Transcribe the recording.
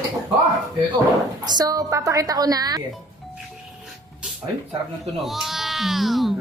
Ah, ito. So, papakita ko na. Ay, sarap ng tunog.